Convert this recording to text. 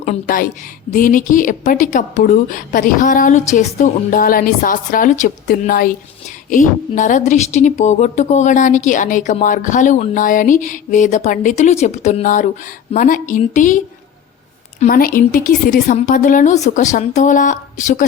ఉంటాయి. దీనికి ఎప్పటికప్పుడు పరిహారాలు చేస్తూ ఉండాలని శాస్త్రాలు చెప్తున్నాయి. ఈ నరదృష్టిని పోగొట్టుకోవడానికి అనేక మార్గాలు ఉన్నాయని వేద పండితులు చెబుతున్నారు. మన ఇంటికి సిరి సంపదలను సుఖ.